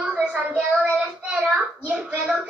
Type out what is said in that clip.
De Santiago del Estero y espero.